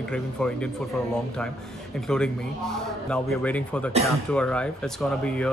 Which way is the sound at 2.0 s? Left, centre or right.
Centre.